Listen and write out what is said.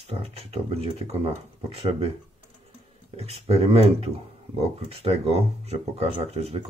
Starczy, to będzie tylko na potrzeby eksperymentu, bo oprócz tego, że pokażę, jak to jest wykonane.